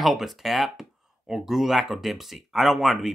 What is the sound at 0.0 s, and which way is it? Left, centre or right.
Speech, centre.